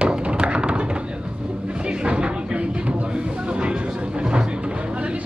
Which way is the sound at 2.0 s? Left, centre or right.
Right.